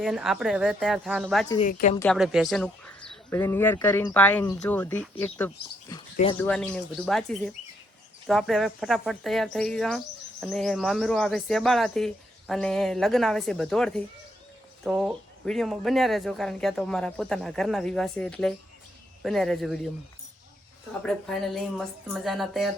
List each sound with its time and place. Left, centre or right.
0.0 s speech: centre
1.5 s a woman's voice: centre
2.0 s speech: centre
21.1 s speech: centre